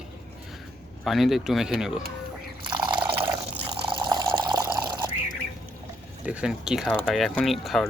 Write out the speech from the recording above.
পানিতে একটু মেখে নেব। দেখছেন কি খাওয়া খায়, এখনই খাওয়ার।